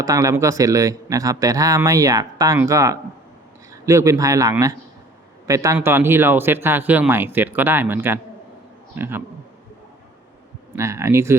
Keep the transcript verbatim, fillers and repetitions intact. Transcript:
ตั้งแล้วมันก็เสร็จเลยนะครับ แต่ถ้าไม่อยากตั้งก็ เลือกเป็นภายหลังนะ ไปตั้งตอนที่เราเซตค่าเครื่องใหม่เสร็จก็ได้เหมือนกัน นะครับ อ่าอันนี้คือ